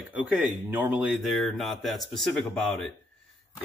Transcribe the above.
Okay, normally they're not that specific about it.